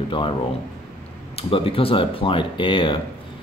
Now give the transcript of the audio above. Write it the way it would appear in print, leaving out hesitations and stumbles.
Die roll. But because I applied air